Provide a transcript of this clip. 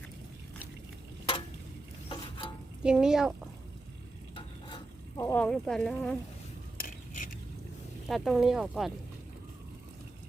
กิ่งนี้เอา ออกหรือเปล่านะ ตัดตรงนี้ออกก่อน